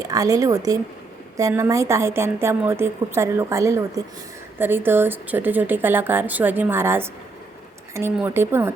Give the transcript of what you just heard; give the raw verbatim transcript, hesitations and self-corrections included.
आलेले होते. त्यांना माहीत आहे त्यां त्यामुळं ते खूप सारे लोक आलेले होते. तर इथं छोटे छोटे कलाकार शिवाजी महाराज आणि मोठे पण होते.